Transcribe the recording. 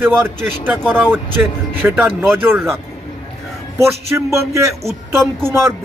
দেওয়ার চেষ্টা করা হচ্ছে, সেটা নজর রাখুন। পশ্চিমবঙ্গে উত্তম কুমার।